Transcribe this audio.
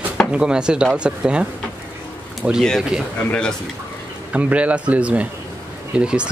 इनको मैसेज डाल सकते हैं। और ये देखिए umbrella sleeve, umbrella sleeves में ये देखिए।